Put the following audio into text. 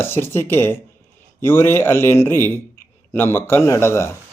ಶೀರ್ಷಿಕೆ ಇವರೇ ಅಲ್ಲೇನ್ರಿ ನಮ್ಮ ಕನ್ನಡದ.